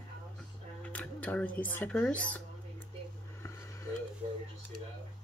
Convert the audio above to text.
Dorothy slippers.